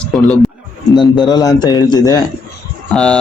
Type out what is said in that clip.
ನಾನು ಬರಲ್ಲ ಅಂತ ಹೇಳ್ತಿದ್ದೆ.